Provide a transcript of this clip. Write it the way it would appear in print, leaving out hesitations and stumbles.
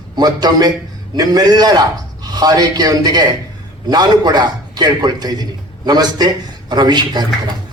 ಮತ್ತೊಮ್ಮೆ ನಿಮ್ಮೆಲ್ಲರ ಹಾರೈಕೆಯೊಂದಿಗೆ ನಾನು ಕೂಡ ಕೇಳ್ಕೊಳ್ತಾ ಇದ್ದೀನಿ. ನಮಸ್ತೆ, ರವಿ ಶಿಕಾರಿಪುರ.